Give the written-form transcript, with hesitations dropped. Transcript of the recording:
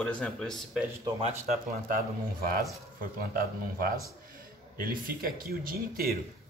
Por exemplo, esse pé de tomate está plantado num vaso, foi plantado num vaso. Ele fica aqui o dia inteiro.